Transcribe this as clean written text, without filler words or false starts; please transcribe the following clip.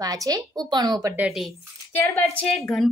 આ છે ઉપર્ણવ પદ્ધતિ. ત્યારબાદ છે ઘન.